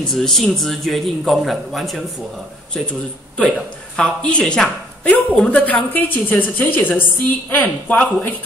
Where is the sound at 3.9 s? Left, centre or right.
Centre.